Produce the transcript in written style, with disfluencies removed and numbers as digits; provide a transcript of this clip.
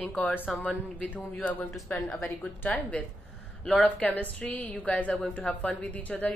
Or someone with whom you are going to spend a very good time with. A lot of chemistry, you guys are going to have fun with each other.